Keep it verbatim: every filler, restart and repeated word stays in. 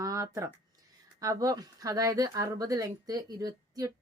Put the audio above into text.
മാത്രം. അപ്പോൾ അതായത് അറുപത് ലെങ്ത്ത്, ഇരുപത്തിയെട്ട്.